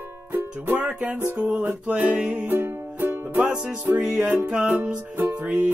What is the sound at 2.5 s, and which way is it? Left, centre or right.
Music, right.